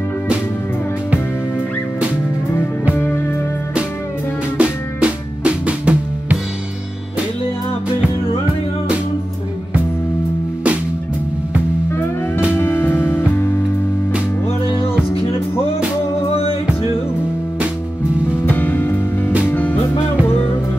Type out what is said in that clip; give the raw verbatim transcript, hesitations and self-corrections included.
Lately I've been running on faith. What else can a poor boy do? But my word.